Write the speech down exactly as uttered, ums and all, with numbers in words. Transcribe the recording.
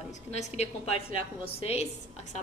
Isso que nós queríamos compartilhar com vocês.